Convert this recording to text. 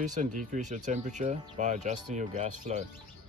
Increase and decrease your temperature by adjusting your gas flow.